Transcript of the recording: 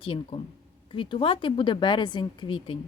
Відтінком. Квітувати буде березень-квітень.